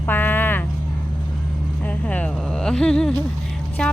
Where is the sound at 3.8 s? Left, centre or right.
Centre.